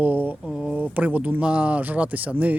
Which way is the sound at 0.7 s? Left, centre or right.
Right.